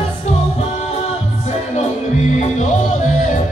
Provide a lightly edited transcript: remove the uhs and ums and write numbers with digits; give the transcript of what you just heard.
Las copas, el olvido de.